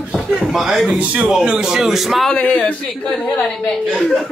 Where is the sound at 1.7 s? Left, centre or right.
Centre.